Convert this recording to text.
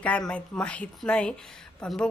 काय माहीत माहीत नाही, पण बघू.